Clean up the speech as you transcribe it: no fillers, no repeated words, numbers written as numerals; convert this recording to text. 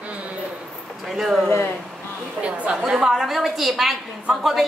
สวยเลย กูจะบอกแล้วไม่ต้องไปจีบมันบางคนไป